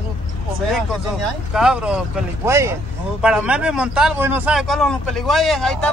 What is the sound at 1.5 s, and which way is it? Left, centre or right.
Speech, centre.